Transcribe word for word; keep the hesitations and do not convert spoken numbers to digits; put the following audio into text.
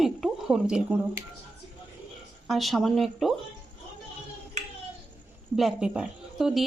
একটু হলুদের গুঁড়ো আর সামান্য একটু ব্ল্যাক পেপার। তো দিয়ে।